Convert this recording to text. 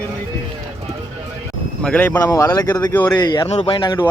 மக்களே, இப்போ நம்ம வலை இழுக்கிறதுக்கு ஒரு 200 பாயிண்ட் அங்கிட்டு.